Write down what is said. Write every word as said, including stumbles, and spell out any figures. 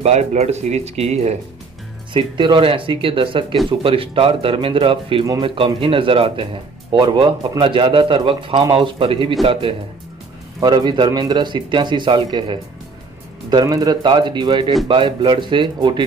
By blood series की ही है। सत्तर और अस्सी के दशक के सुपरस्टार धर्मेंद्र अब फिल्मों में कम ही नजर आते हैं और वह अपना ज़्यादातर वक्त फार्म हाउस पर ही बिताते हैं। और अभी धर्मेंद्र सत्तासी साल के हैं। धर्मेंद्र ताज divided by blood से ओ।